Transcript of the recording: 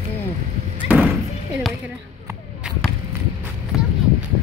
Ini kira.